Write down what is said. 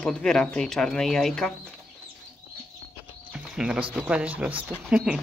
Podbiera tej czarnej jajka. Rostu, kładziesz rostu.